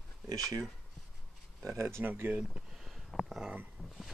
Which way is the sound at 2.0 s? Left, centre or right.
Right.